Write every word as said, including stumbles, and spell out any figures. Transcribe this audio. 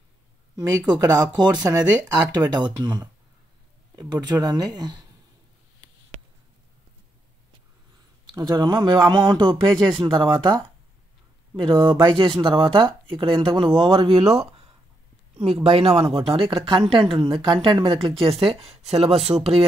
మీకు ఇక్కడ కోర్స్ అనేది యాక్టివేట్ అవుతుంది. మనం ఇప్పుడు చూడండి, చూడమ్మా, మేము అమౌంట్ పే చేసిన తర్వాత, మీరు బై చేసిన తర్వాత ఇక్కడ ఇంతకుముందు ఓవర్ వ్యూలో మీకు బై now అనుకుంటున్నారు. ఇక్కడ కంటెంట్ ఉంది. కంటెంట్ మీద క్లిక్ చేస్తే సిలబస్, ప్రీవియస్.